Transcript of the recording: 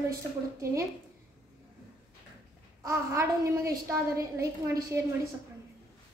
ಇಷ್ಟಪಡುತ್ತೇನೆ. ಆ ಹಾಡು ನಿಮಗೆ ಇಷ್ಟ ಆದರೆ ಲೈಕ್ ಮಾಡಿ, ಶೇರ್ ಮಾಡಿ, ಸಬ್ಸ್ಕ್ರೈಬ್ ಮಾಡಿ.